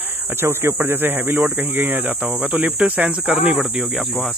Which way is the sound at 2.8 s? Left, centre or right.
Right.